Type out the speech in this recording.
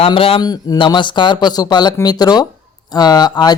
રામ રામ, નમસ્કાર પશુપાલક મિત્રો.